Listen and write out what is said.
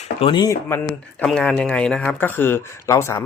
ตัวนี้มันทำงานยังไงนะครับ ก็คือเราสาม